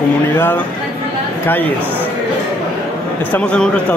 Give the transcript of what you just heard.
Comunidad Calles. Estamos en un restaurante.